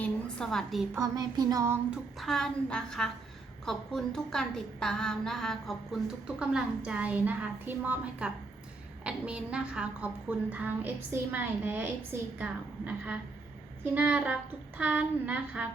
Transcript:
สวัสดีพ่อแม่พี่น้องทุกท่านนะคะ ขอบคุณทุกการติดตามนะคะ ขอบคุณทุกๆกำลังใจนะคะ ที่มอบให้กับ แอดมินนะคะ ขอบคุณทาง FC ใหม่และ FC เก่านะคะ ที่น่ารักทุกท่านนะคะ